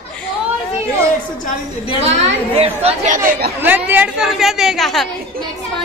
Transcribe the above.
140, 150 रुपया देगा। मैं 150 रुपया देगा।